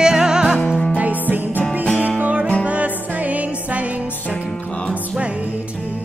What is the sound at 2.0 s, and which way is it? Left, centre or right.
Music, right.